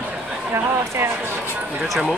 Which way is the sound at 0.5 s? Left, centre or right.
Right.